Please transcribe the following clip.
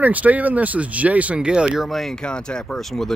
Morning, Stephen. This is Jason Gill, your main contact person with the